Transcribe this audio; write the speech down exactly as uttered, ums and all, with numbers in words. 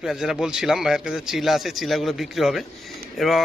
যেটা বলছিলাম, ভাইয়ের কাছে চিলা আছে, চিলাগুলো বিক্রি হবে এবং।